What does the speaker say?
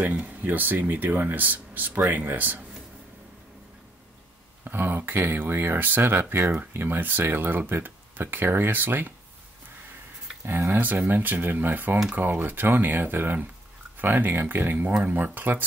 Thing you'll see me doing is spraying this. Okay, we are set up here, you might say, a little bit precariously. And as I mentioned in my phone call with Tonia, that I'm finding I'm getting more and more klutz.